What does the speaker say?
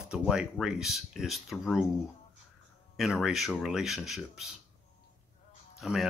The white race is through interracial relationships. I mean,